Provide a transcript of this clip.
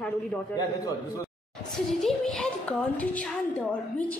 Had only daughter. Yeah, that's what. This was. So today we had gone to Chandor, which